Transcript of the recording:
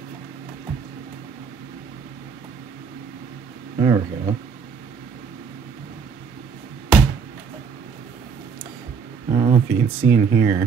There we go. I don't know if you can see in here.